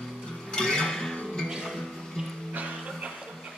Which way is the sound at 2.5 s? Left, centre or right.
Right.